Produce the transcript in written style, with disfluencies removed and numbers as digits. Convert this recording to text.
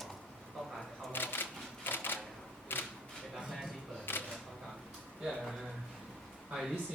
ต้องการจะเข้ารอบต่อไปนะครับนี่เป็นนัดแรกที่เปิดนะครับต้องการ Yeah, I listen.